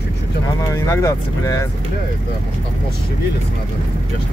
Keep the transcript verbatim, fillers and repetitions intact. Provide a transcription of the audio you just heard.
Чуть-чуть она, она иногда цепляет. Цепляет, да, может, там мост шевелится, надо. Я ж